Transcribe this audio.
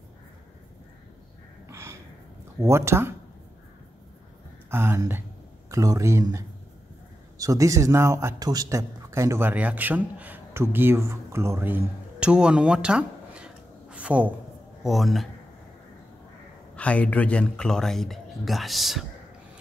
Water and chlorine. So this is now a two-step kind of a reaction to give chlorine. 2 on water, 4 on hydrogen chloride gas.